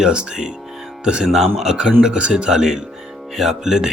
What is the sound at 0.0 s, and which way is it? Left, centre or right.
Speech, right.